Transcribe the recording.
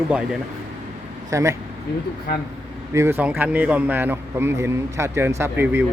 บ่อยเดี๋ยวนะ ใช่ไหม รีวิวทุกคัน รีวิวสองคันนี้ก็มาเนาะผมเห็นชาติเจริญทรัพย์รีวิว